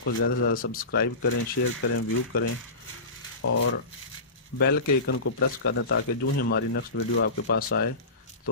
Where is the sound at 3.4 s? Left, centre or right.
Left.